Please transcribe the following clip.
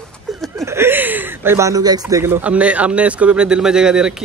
भाई भानु का एक्स देख लो, हमने इसको भी अपने दिल में जगह दे रखी।